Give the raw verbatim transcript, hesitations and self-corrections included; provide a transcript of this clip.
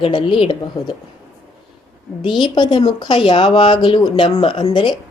ಗಳಲ್ಲಿ ಇಡಬಹುದು. ದೀಪದ ಮುಖ ಯಾವಾಗಲೂ ನಮ್ಮ ಅಂದರೆ.